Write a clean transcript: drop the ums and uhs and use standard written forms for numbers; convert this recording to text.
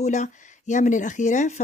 الأولى يا من الأخيرة.